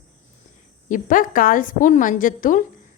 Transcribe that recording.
இப்போ 1/4 ஸ்பூன் மஞ்சத்தூள்.